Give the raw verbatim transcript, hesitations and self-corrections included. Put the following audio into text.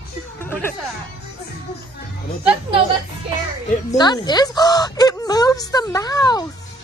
What is that? That's, no, that's scary. It moves. That is, it moves the mouth.